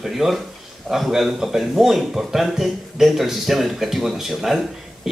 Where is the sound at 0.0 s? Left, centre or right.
Centre.